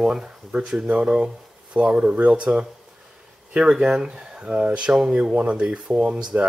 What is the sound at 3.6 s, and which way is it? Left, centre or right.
Speech, centre.